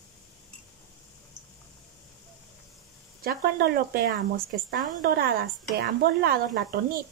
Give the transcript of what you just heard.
Ya cuando lo veamos que están doradas de ambos lados la tonita.